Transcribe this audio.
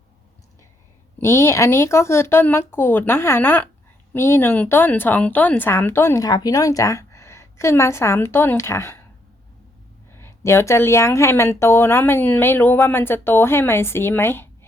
นี่อันนี้ก็คือต้นมะกรูดเนาะค่ะเนาะมีหนึ่งต้นสองต้นสามต้นค่ะ พี่น้องจ๋า ขึ้นมาสามต้นค่ะ เดี๋ยวจะเลี้ยงให้มันโตเนาะมันไม่รู้ว่ามันจะโตให้ใหม่สีไหม